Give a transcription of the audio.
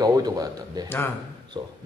が多いところだったんで、そう。